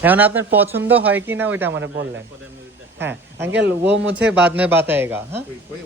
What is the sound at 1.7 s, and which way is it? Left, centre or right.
A man's voice, right.